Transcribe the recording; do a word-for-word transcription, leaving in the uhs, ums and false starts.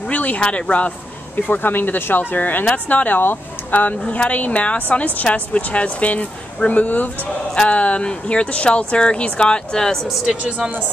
Really had it rough before coming to the shelter, and that's not all. Um, he had a mass on his chest which has been removed um, here at the shelter. He's got uh, some stitches on the